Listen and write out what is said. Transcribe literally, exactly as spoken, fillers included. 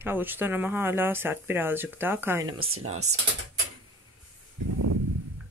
Havuçlar ama hala sert, birazcık daha kaynaması lazım.